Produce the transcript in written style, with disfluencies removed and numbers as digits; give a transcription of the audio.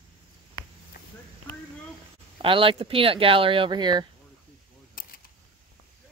I like the peanut gallery over here.